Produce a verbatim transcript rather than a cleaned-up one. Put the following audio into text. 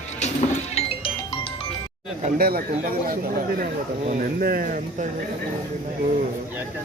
ಕಂಡೇ ಇಲ್ಲ ತುಂಬ ದಿನ. ಸುಮಾರು ದಿನ ಆಗುತ್ತಪ್ಪ, ನಿನ್ನೆ ಅಂತ. ಹ್ಞೂ.